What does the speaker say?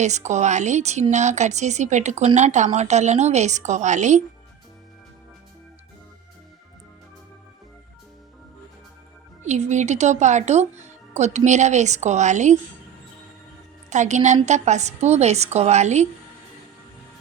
వేసుకోవాలి. చిన్నగా కట్ చేసి పెట్టుకున్న టమాటాలను వేసుకోవాలి. వీటితో పాటు కొత్తిమీర వేసుకోవాలి. తగినంత పసుపు వేసుకోవాలి.